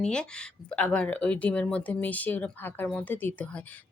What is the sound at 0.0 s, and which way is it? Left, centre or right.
Speech, centre.